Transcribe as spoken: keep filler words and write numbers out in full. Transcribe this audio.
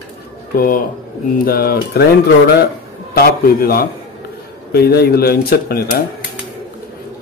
இப்போது இந்த கிரைண்டரோட டாப் இதுதான். இப்போ இதை இதில் இன்சர்ட் பண்ணிடுறேன்.